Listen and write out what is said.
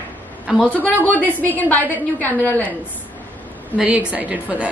I'm also gonna go this week and buy that new camera lens. Very excited for that.